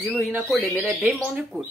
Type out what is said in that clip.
Diluir na cor dele, ele é bem bom de cor.